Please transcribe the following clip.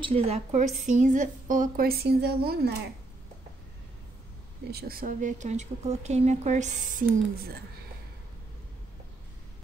Utilizar a cor cinza ou a cor cinza lunar. Deixa eu só ver aqui onde que eu coloquei minha cor cinza.